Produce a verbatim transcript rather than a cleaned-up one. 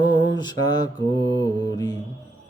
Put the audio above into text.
করি।